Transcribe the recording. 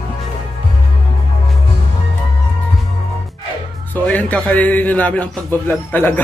So ayan, kakaririn na namin ang pagbablog talaga.